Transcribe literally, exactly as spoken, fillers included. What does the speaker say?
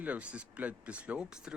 Всі сплять після обстрілу.